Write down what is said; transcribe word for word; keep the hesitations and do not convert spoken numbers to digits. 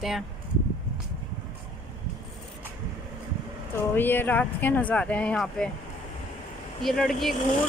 हैं। तो ये रात के नज़ारे हैं यहाँ पे। ये लड़की घूर।